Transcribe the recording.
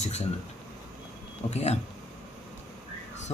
600. ஓகேயா?